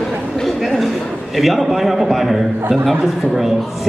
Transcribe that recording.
If y'all don't buy her, I'm gonna buy her. I'm just for real.